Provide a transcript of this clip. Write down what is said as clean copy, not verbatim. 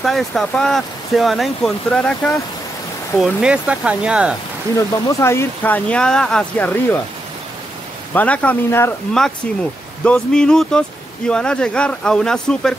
Destapada se van a encontrar acá con esta cañada y nos vamos a ir cañada hacia arriba. Van a caminar máximo 2 minutos y van a llegar a una super